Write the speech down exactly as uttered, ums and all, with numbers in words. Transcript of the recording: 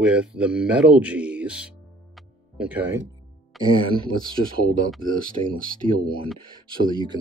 With the Metal G's, okay, and let's just hold up the stainless steel one so that you can.